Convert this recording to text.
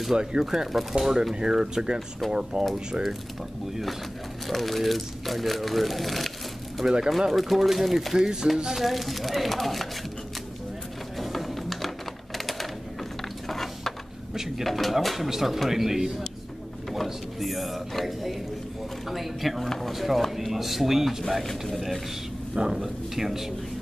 He's like, you can't record in here, it's against store policy. Probably is. Probably is. I get over it. I'll be like, I'm not recording any faces. I wish I could get the. I wish I would start putting the, what is it, the, I can't remember what it's called, the sleeves back into the decks, or the tins.